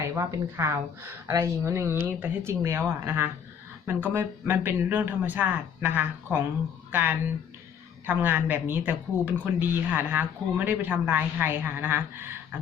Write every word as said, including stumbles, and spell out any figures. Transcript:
ว่าเป็นข่าวอะไรอย่างนั้นอย่างนี้ แต่ที่จริงแล้วอะนะคะ มันก็ไม่มันเป็นเรื่องธรรมชาตินะคะ ของการ ทำงานแบบนี้แต่ครูเป็นคนดีค่ะนะคะ ครูไม่ได้ไปทำร้ายใครค่ะนะคะ